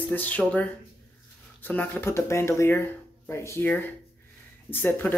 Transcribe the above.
This shoulder. So I'm not going to put the bandolier right here. Instead, put